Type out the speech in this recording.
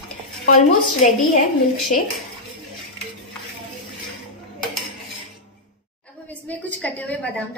Almost ready है milk shake. अब हम इसमें कुछ कटे हुए बादाम।